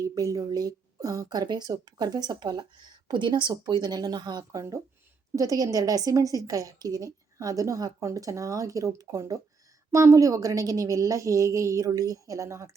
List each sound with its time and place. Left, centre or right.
0.0 s a woman's voice: right
3.7 s a woman's voice: right
5.4 s a woman's voice: right